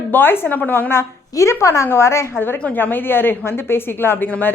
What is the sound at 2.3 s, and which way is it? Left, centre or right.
A woman's voice, left.